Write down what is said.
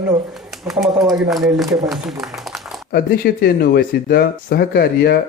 ಪ್ರಥಮತವಾಗಿ ನಾನು ಹೇಳಲಿಕ್ಕೆ ಬಯಸಿದ್ದೇನೆ. ಅಧ್ಯಕ್ಷತೆಯನ್ನು ವಹಿಸಿದ್ದ ಸಹಕಾರಿಯ